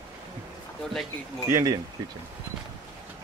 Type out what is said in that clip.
They would like to eat more. తీయండి, తీయండి.